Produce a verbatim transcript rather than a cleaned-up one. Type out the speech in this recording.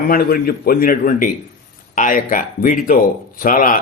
బ్రహ్మాన్ని గురించి పొందినటువంటి ఆ యొక్క వీటితో చాలా.